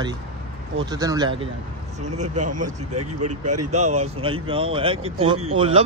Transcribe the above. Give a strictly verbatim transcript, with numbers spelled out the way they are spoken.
اوتھے تینوں لے کے جانا۔ سندے پیا مسجد ہیگی بڑی پیاری، دعویٰ سنائی پیا، اوہ ہے کتھے وی؟ اوہ۔